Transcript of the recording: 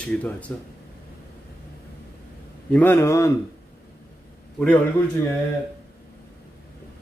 기도 하죠. 이마는 우리 얼굴 중에